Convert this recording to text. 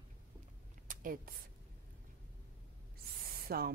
It's some.